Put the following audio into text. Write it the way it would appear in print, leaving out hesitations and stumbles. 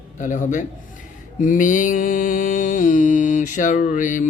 তাহলে হবে মিন শাররি।